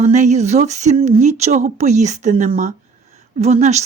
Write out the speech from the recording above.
В неї зовсім нічого поїсти нема. Вона ж